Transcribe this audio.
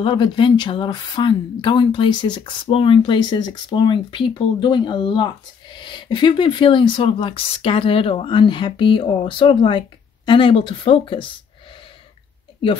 A lot of adventure, a lot of fun, going places, exploring places, exploring people, doing a lot. If you've been feeling sort of like scattered or unhappy or sort of like unable to focus, your